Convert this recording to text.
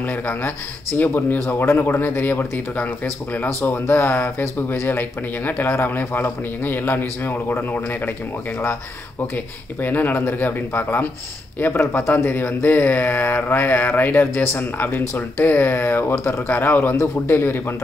இருக்காங்க. சிங்கப்பூர் நியூஸை உடனுக்குடனே தெரியப்படுத்திக்கிட்டு இருக்காங்க ஃபேஸ்புக்லாம். ஸோ வந்து ஃபேஸ்புக் பேஜை லைக் பண்ணிக்கோங்க, டெலகிராம்லேயும் ஃபாலோ பண்ணிக்கோங்க. எல்லா நியூஸுமே உங்களுக்கு உடனுக்குடனே கிடைக்கும். ஓகேங்களா? ஓகே, இப்போ என்ன நடந்திருக்கு அப்படின்னு பார்க்கலாம். ஏப்ரல் 10ஆம் தேதி வந்து ரைடர் ஜேசன் அப்படின்னு சொல்லிட்டு ஒருத்தர் இருக்கார். அவர் வந்து ஃபுட் டெலிவரி பண்ணுற.